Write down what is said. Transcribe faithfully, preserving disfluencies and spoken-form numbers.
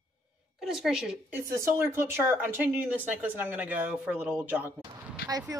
Goodness gracious, it's a solar eclipse shirt. I'm changing this necklace and I'm gonna go for a little jog. I feel